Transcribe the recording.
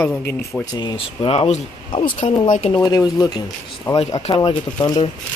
I was gonna get any 14s, but I was kind of liking the way they was looking. I kind of like the Thunder.